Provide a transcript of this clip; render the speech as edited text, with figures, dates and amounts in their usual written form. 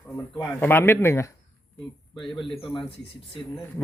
มันกว้าง ประมาณเม็ดหนึ่งอะ ใบเล็ดประมาณ40เซนนั่น